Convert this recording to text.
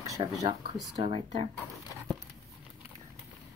Picture of Jacques Cousteau right there.